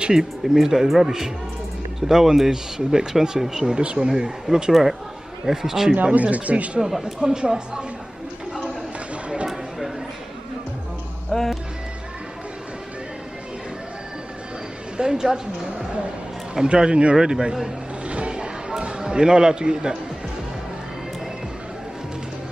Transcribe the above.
Cheap, it means that it's rubbish. So that one is a bit expensive. So this one here, it looks alright. But if it's cheap, that means it's expensive. Too sure about the contrast. Don't judge me. I'm judging you already, mate. You're not allowed to eat that.